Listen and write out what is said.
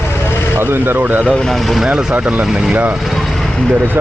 அதுவும் இந்த ரோடு, அதாவது நாங்கள் இப்போ மேலே சாட்டனில் இருந்தீங்களா, இந்த.